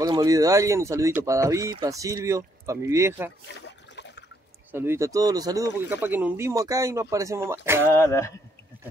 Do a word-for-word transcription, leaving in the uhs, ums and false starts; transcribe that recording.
Que me olvido de alguien, un saludito para David, para Silvio, para mi vieja. Saludito a todos, los saludos porque capaz que nos hundimos acá y no aparecemos más. Claro.